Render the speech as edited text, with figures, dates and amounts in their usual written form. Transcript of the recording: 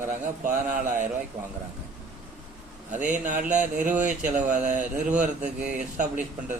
வாங்குறாங்க? 14,000 ரூபாய்க்கு வாங்குறாங்க. அதே நாளில் நிர்வாக செலவு, அதை நிறுவனத்துக்கு எஸ்டாப்ளிஷ் பண்ணுறது.